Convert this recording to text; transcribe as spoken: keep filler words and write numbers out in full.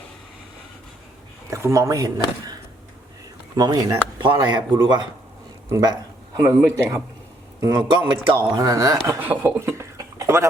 แต่คุณมองไม่เห็นนะคุณมองไม่เห็นนะ เพราะอะไรครับ คุณรู้ป่ะคุณแปะ ทำไมมืดจังครับ มึงเอากล้องไปจ่อขนาดนั้นนะ ครับผม รู้ป่ะทำ